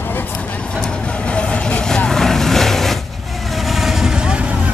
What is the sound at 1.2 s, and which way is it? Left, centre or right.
Vehicle, centre.